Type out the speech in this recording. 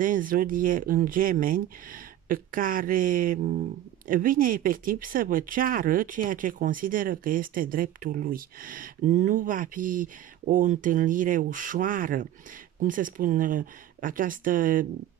Zodie în Gemeni, care vine efectiv să vă ceară ceea ce consideră că este dreptul lui. Nu va fi o întâlnire ușoară, cum să spun, această